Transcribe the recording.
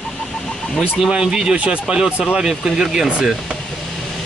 Мы снимаем видео сейчас полет с орлами в конвергенции.